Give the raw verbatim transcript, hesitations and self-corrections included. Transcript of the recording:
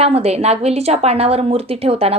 मध्ये नागवेलीच्या पानावर मूर्ती ठेवताना.